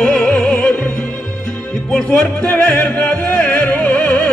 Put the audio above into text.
Y por su arte verdadero.